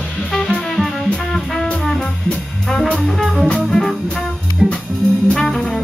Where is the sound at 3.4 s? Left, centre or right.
Centre.